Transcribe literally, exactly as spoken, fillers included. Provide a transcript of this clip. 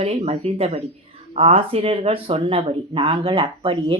மகிழ்ந்தபடி ஆசிரியர்கள் சொன்னபடி நாங்கள் அப்படியே.